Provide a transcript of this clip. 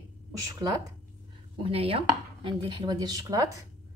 والشوكولات، وهنايا عندي الحلوة ديال الشوكولات.